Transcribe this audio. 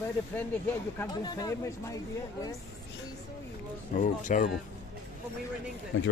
Very friendly here. You can be famous, my dear. Yes. We saw you on Oh, terrible. When we were in England. Thank you.